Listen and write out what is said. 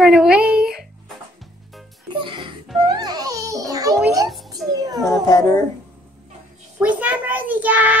Run away. Hi, I missed you. Want a pet her? We found Rosie, guys.